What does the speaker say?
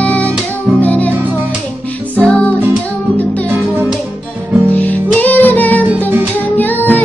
Đứng bên em vô hình sâu những tâm tư của mình và nghĩ đến em từng thương nhớ.